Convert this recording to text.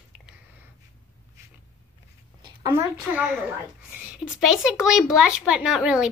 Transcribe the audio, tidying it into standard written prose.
I'm going to turn on the lights. It's basically blush, but not really.